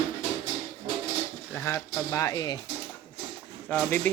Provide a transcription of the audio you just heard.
Lahat babae. So, bibigyan.